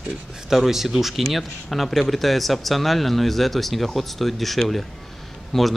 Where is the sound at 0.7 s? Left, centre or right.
Centre.